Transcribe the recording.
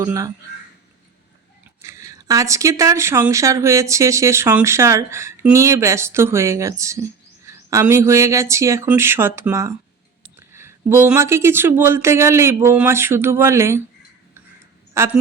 না। আজকে তার সংসার হয়েছে, সে সংসার নিয়ে ব্যস্ত হয়ে গেছে। আমি হয়ে গেছি এখন সৎ মা। বৌমাকে কিছু বলতে গেলেই বৌমা শুধু বলে, আপনি।